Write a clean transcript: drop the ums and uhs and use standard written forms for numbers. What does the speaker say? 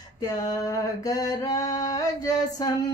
Tyagaraja.